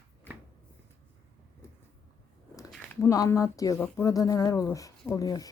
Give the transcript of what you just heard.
Bunu anlat diyor. Bak burada neler oluyor.